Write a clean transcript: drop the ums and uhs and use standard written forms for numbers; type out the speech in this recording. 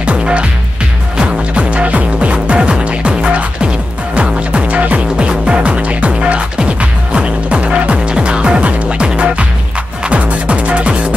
(no speech)